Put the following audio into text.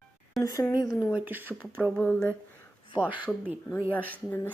Вони самі винуваті, що попробували ваш обід, ну я ж не.